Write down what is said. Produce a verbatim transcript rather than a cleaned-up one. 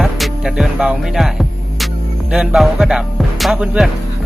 ตร์ติดแต่เดินเบาไม่ได้ เดินเบาก็ดับป้าเพื่อนๆ